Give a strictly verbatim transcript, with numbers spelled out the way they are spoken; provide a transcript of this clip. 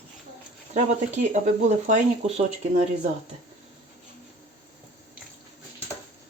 Треба такі, аби були файні кусочки нарізати.